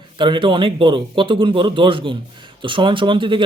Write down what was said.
কারণ এটা অনেক বড়। কত গুণ বড়? 10 গুণ। তো সমান সমান দিতে গেলে।